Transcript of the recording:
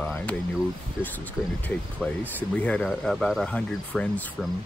They knew this was going to take place, and we had about 100 friends from